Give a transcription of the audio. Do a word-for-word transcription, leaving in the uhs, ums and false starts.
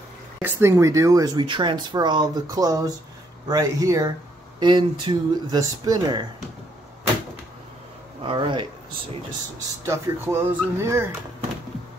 Next thing we do is we transfer all the clothes right here into the spinner. All right, so you just stuff your clothes in here.